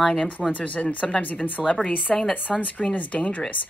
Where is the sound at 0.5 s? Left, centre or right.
Left.